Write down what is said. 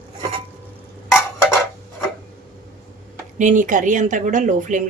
నేను ఈ కర్రీ అంతా కూడా లో ఫ్లేమ్లో.